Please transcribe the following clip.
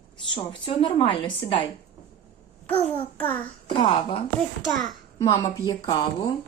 Що, все нормально, сідай. Кава. Кава. Пита. Мама п'є каву.